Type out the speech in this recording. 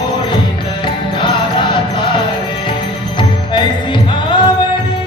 होळीत राधा चाले. ऐसी आवडी.